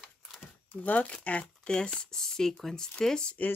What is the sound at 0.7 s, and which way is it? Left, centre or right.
Speech, centre.